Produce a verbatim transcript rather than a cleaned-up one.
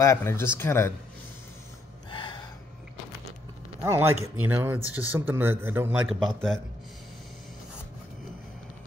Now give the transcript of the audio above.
And it just kind of, I don't like it, you know. It's just something that I don't like about that.